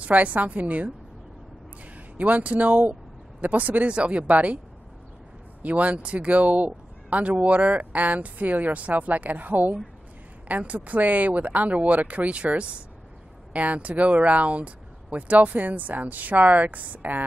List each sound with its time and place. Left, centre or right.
0.0 s speech: right
2.1 s speech: right
5.6 s speech: right